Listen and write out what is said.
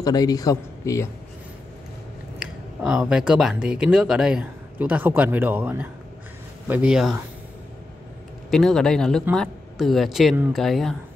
Ở đây đi không thì về cơ bản thì cái nước ở đây chúng ta không cần phải đổ các bạn nhé, bởi vì cái nước ở đây là nước mát từ trên cái.